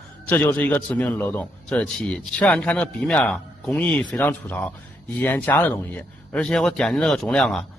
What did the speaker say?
这就是一个致命的漏洞，这是其一。其二，你看这个壁面啊，工艺非常粗糙，一点假的东西，而且我掂的这个重量啊。